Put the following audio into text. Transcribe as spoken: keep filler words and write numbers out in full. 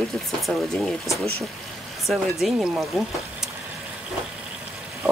Крутится целый день, я это слышу. Целый день не могу.